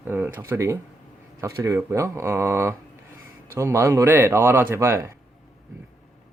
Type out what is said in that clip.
잡소리였고요. 전 많은 노래 나와라 제발.